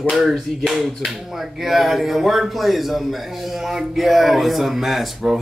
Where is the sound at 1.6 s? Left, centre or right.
Centre.